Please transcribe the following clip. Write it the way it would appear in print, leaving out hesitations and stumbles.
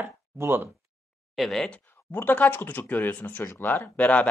Bulalım. Evet. Burada kaç kutucuk görüyorsunuz çocuklar? Beraber.